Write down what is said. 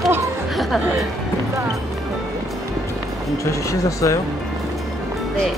지금 조식 씻었어요? 네.